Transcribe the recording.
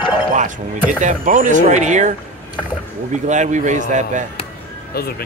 Watch, when we get that bonus right here, we'll be glad we raised that bet. Those would have been.